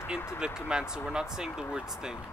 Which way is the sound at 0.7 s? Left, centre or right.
Centre.